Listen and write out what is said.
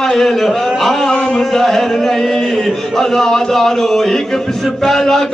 عام زہر نہیں۔ عزادارو، ہک پہلا